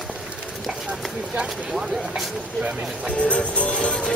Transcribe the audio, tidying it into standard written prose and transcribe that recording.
But I mean, it's like.